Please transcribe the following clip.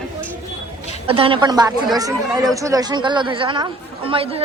બધાને પણ બહારથી દર્શન કરાવી દઉં છું. દર્શન કરી લો ધજાના. અમારી.